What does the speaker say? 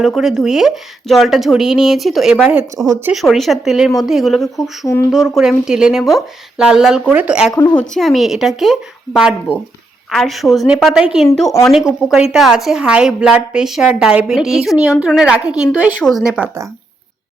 করে ধুয়ে জলটা ঝরিয়ে নিয়েছি। তো এবার হচ্ছে সরিষার তেলের মধ্যে এগুলোকে খুব সুন্দর করে আমি টেলে নেব লাল লাল করে। তো এখন হচ্ছে আমি এটাকে বাটবো। আর সজনে পাতায় কিন্তু অনেক উপকারিতা আছে, high blood pressure, diabetes কিছু নিয়ন্ত্রণে রাখে কিন্তু এই সজনে পাতা।